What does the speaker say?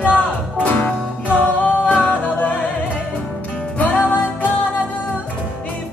Love, no other way. What am I gonna do if